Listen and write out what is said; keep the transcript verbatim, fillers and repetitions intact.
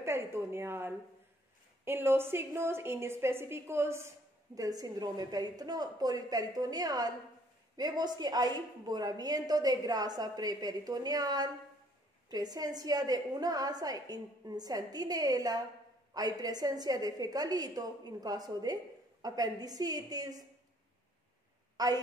Peritoneal. En los signos inespecíficos del síndrome peritoneal, vemos que hay borramiento de grasa preperitoneal, presencia de una asa en centinela, hay presencia de fecalito en caso de apendicitis, hay.